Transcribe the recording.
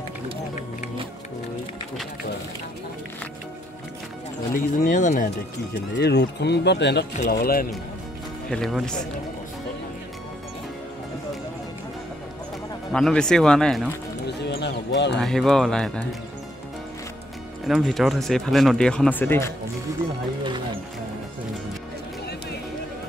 ছোৱালীকেইজনীয়ে জানে এতিয়া কি খেলে। এই ৰ'দখনত বা তেহেঁতক খেলাবলৈ আনিম। খেলিব দিছে। মানুহ বেছি হোৱা নাই ন? মানুহ বেছি হোৱা নাই, হ'ব আৰু। আহিব ওলাই এটা। একদম ভিতৰত হৈছে, এইফালে নদী এখন আছে দেই। কমিটি টিম হাৰি গ'ল নাই?